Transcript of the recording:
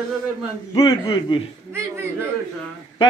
Buyur, buyur, buyur.